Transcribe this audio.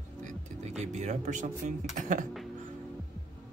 Did they get beat up or something?